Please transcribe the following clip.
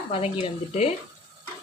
வதங்கி வந்துட்டு.